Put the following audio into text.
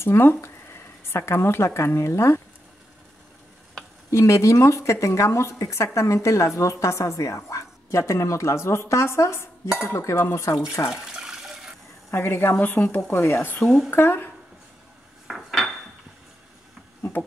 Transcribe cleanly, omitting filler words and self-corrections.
Sacamos la canela y medimos que tengamos exactamente las 2 tazas de agua. Ya tenemos las 2 tazas y esto es lo que vamos a usar. Agregamos un poco de azúcar, un poco.